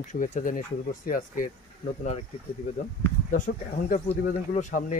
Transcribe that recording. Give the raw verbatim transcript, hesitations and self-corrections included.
শুভেচ্ছা জানিয়ে শুরু করছি আজকের নতুন আরেকটি প্রতিবেদন। দর্শক, এখনকার প্রতিবেদনগুলো সামনে।